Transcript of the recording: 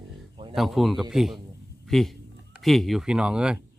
ทางพูนกับพี่ พี่ พี่อยู่พี่น้องเอ้ย